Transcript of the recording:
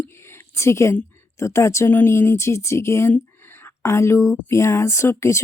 Chicken. তো তার জন্য নিয়ে নিচ্ছি চিকেন, আলু, পেঁয়াজ সব কিছু।